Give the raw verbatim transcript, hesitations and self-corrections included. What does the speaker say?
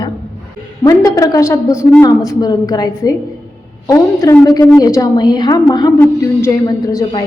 मंद प्रकाशात बसून नामस्मरण करायचे. ओम त्र्यंबकम यजामहे हा महामृत्युंजय मंत्र जपायचा.